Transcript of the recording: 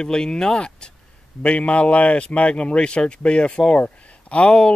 Not be my last Magnum Research BFR. All